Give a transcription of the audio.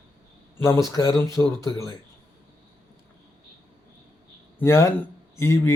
നമസ്കാരം സുഹൃത്തുക്കളെ, ഞാൻ ഈ